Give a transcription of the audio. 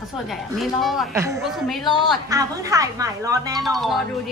ส่วนใหญ่อะไม่รอดกูก็คือไม่รอด อ่ะเพิ่งถ่ายใหม่รอดแน่นอน รอดูดิ